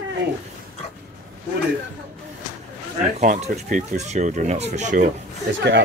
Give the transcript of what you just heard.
You can't touch people's children, that's for sure. Let's get out.